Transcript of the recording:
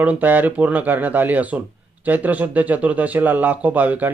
तयारी पूर्ण करण्यात आली असून चैत्रशुद्ध चतुर्दशीला लाखो भाविकांनी.